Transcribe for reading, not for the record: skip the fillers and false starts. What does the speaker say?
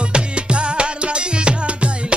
কার লাগি সাজাইলা।